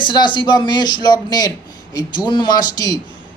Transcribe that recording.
রাশি বা মেষ লগ্নের এই জুন মাসটি।